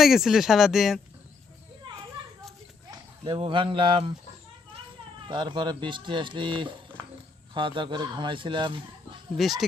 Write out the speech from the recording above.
গেছিলি সারাদিন? লেবু ভাঙলাম, তারপরে বৃষ্টি আসলি খাওয়া দাওয়া করে ঘুমাইছিলাম। বৃষ্টি।